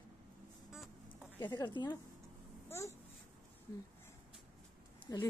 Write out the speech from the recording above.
कैसे करती हैं आप? जल्दी।